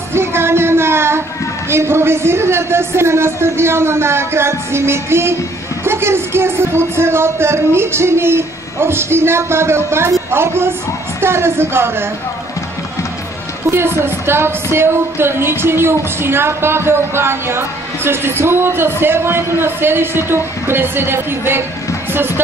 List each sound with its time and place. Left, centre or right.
0.1 s music: right
1.7 s speech: right
13.7 s speech: right